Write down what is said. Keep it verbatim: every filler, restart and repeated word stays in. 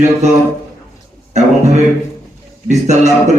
পর্যন্ত এমনভাবে বিস্তার লাভ করে।